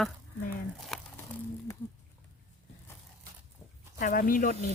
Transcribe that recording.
แม่น ถ้าว่ามีรถนี่